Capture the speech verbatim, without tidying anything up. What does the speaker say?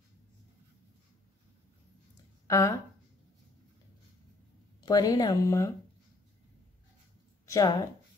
આ પરિણામમાં ચાર.